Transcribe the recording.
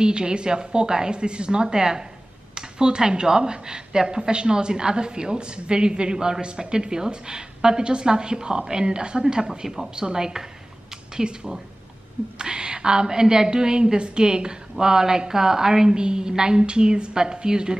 DJs. They are four guys. This is not their full-time job. They're professionals in other fields, very, very well respected fields, but they just love hip hop and a certain type of hip hop, so like tasteful. And they're doing this gig, like R&B 90s, but fused with